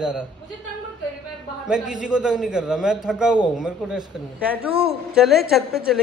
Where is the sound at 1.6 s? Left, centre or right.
Centre.